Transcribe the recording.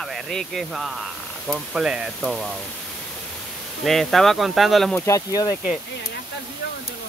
A ver, Ricky, completo, wow. Le estaba contando a los muchachos yo de que... Allá está el video donde los